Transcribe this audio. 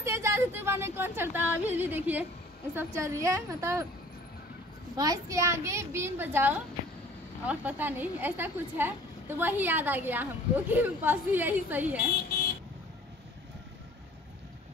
तेज आंधी तूफान में कौन चढ़ता है? अभी भी देखिए ये सब चल रही है, मतलब भैंस के आगे बीन बजाओ और पता नहीं ऐसा कुछ है, तो वही याद आ गया हमको कि बस यही सही है।